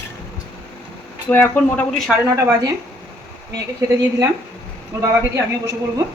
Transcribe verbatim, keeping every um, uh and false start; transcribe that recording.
তো এখন মোটামুটি সাড়ে নটা বাজে, মেয়েকে খেতে দিয়ে দিলাম, ওর বাবাকে দিয়ে আমিও বসে পড়বো।